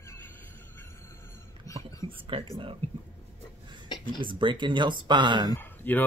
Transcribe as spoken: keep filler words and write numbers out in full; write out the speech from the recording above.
It's cracking up. He was breaking your spine. You know.